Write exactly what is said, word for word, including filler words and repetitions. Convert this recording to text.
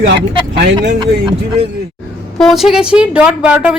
Finance insurance. পৌঁছে গেছি dot বারোটা।